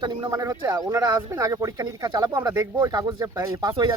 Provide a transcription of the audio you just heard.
নিম্নমানের হচ্ছে। ওনারা আসবেন, আগে পরীক্ষা নিরীক্ষা চালাবো, আমরা দেখবো ওই কাগজ যে পাস হয়ে।